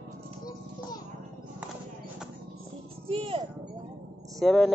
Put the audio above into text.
7.